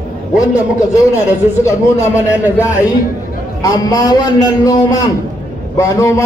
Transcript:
Wanda muka zauna da su suka nuna mana yadda za a yi, amma wannan noman ba noma.